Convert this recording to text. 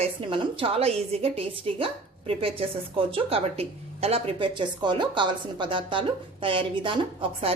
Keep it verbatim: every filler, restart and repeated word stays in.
రైస్ని మనం చాలా ఈజీగా టేస్టీగా ప్రిపేర్ చేసేసుకోవచ్చు. కాబట్టి ఎలా ప్రిపేర్ చేసుకోవాలో, కావాల్సిన పదార్థాలు, తయారీ విధానం ఒకసారి.